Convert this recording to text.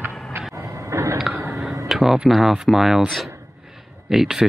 12.5 miles, 8:50.